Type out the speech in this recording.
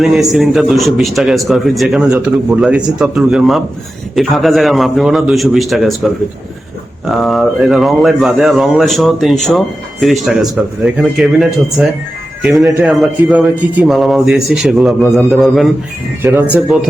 এই সিলিংটা 220 টাকা স্কোয়ার ফিট, যেখানে যতটুকু বোর্ড লাগিয়েছি ততটুকুর মাপ, এই ফাঁকা জায়গার মাপ নেবো না, 220 টাকা স্কোয়ার ফিট। আর এটা রং লাইট বাদে, আর রং লাইট সহ 330 টাকা স্কোয়ার ফিট। এখানে ক্যাবিনেট হচ্ছে, ক্যাবিনেটে আমরা কিভাবে কি কি মালামাল দিয়েছি সেগুলো আপনারা জানতে পারবেন। সেটা হচ্ছে প্রথম।